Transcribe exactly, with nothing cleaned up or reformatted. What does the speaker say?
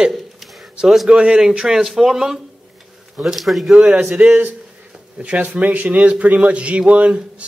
So let's go ahead and transform them. It looks pretty good as it is. The transformation is pretty much G one.